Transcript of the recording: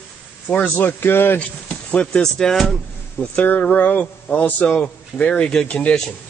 Floors look good. Flip this down. The third row, also very good condition.